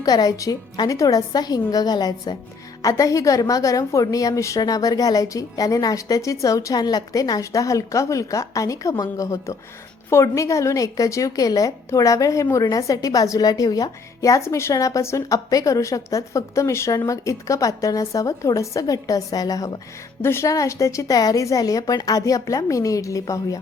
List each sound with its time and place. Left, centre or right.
0.0 s a woman's voice: left
2.8 s a woman's voice: left
14.2 s a woman's voice: left
20.2 s a woman's voice: left
20.5 s a woman's voice: left